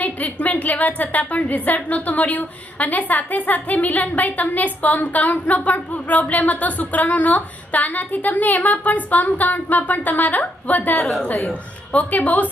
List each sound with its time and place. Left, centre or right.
0.0 s a woman's voice: left